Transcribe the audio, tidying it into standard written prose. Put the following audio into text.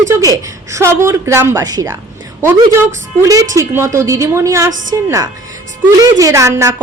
অভিযোগে সবর গ্রামবাসীরা। অভিযোগ, স্কুলে ঠিকমতো দিদিমণি আসছেন না, স্কুলে যে রান্না।